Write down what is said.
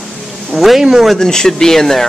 Way more than should be in there.